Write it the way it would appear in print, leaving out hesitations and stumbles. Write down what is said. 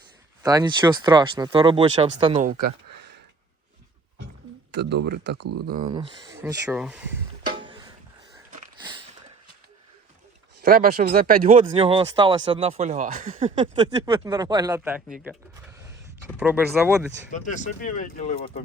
Та нічого страшного, то робоча обстановка. Та добре так лудо, ну. Нічого. Треба, щоб за 5 год з нього осталася одна фольга. Тоді буде нормальна техніка. Що, пробуєш заводити? То ти собі виділив ото.